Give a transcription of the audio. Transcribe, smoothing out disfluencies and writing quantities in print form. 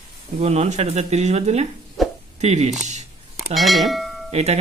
গুণন 60 30 বাদ দিলে 30। তাহলে এটাকে।